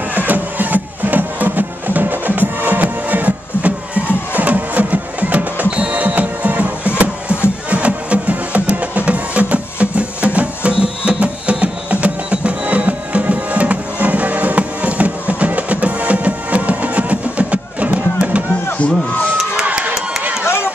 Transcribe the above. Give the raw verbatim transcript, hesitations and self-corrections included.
The race.